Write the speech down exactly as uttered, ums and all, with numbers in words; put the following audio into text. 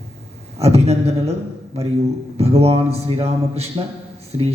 అభినందనలు మరియు భగవాన్ శ్రీరామకృష్ణ శ్రీ.